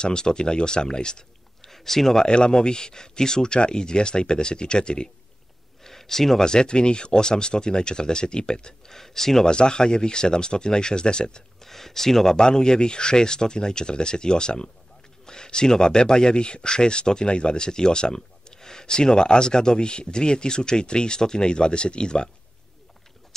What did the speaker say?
818. Sinova Elamovih 1254. Sinova Zetvinih 845. Sinova Zahajevih 760. Sinova Banujevih 648. Sinova Bebajevih 628. Sinova Azgadovih 2322.